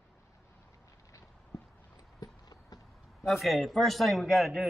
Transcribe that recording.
Okay, the first thing we got to do